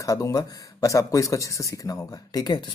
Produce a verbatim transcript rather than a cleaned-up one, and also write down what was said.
दूंगा, बस आपको इसको अच्छे से सीखना होगा, ठीक है। तो।